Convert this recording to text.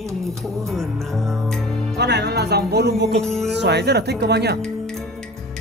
Con này nó là dòng volume vô cực, xoáy rất là thích các bác nhá.